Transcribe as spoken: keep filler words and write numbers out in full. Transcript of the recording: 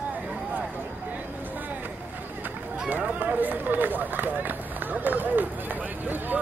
Now batting for the White Sox, number eight,